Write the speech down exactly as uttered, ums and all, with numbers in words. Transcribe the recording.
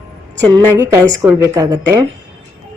ಚೆನ್ನಾಗಿ ಕಾಯಿಸ್ಕೊಳ್ಬೇಕಾಗತ್ತೆ.